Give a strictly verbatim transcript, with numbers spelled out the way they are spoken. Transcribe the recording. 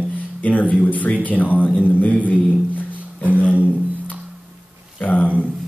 interview with Friedkin on in the movie, and then um,